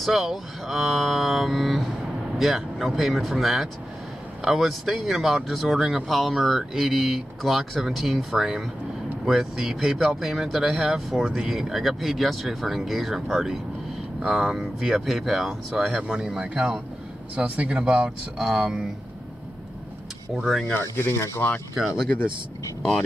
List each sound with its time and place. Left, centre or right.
0.0 s speech: centre; by 17.8 s right
18.4 s speech: centre
20.8 s speech: left
21.7 s speech: centre
22.8 s speech: centre